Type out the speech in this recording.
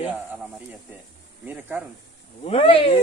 A la María, mire, Carlos.